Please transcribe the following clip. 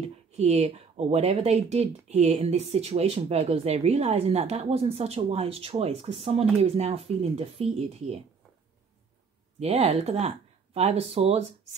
Here, or whatever they did here in this situation, Virgos, they're realizing that that wasn't such a wise choice, because someone here is now feeling defeated here. Yeah, look at that. Five of Swords,